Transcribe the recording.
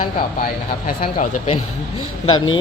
เก่าไปนะครับไททันเก่าจะเป็น แบบนี้